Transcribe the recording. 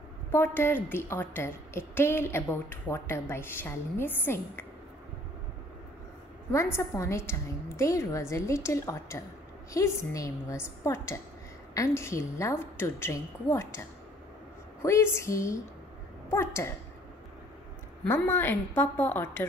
Potter the Otter, A Tale About Water by Shalini Singh. Once upon a time, there was a little otter. His name was Potter and he loved to drink water. Who is he? Potter. Mama and Papa Otter